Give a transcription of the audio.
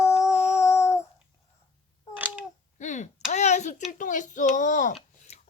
응, 아야에서 출동했어.